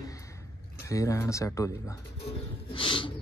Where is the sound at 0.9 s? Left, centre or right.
Centre.